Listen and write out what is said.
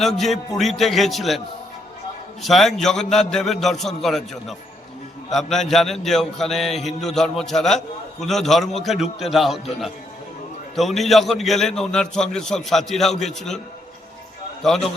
নানকজি পুরীতে গেছিলেন স্বয়ং জগন্নাথ দেবের দর্শন করার জন্য। আপনারা জানেন যে ওখানে হিন্দু ধর্ম ছাড়া কোনো ধর্মকে ঢুকতে দেওয়া হতো না। তো উনি যখন গেলেন, ওনার সঙ্গে সব সাথীরাও গেছিলেন। তখন।